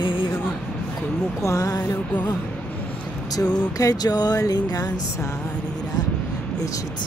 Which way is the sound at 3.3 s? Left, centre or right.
Left.